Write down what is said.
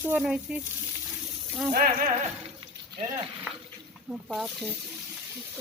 ตัวหน่อยสิ มามามาเดี๋ยวนะ ฟ้าถูก.